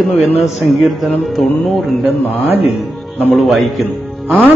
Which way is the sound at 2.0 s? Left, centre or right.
Right.